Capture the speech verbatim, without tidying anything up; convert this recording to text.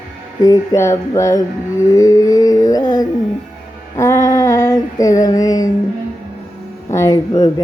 Ti kapagiliwan at salamin ay.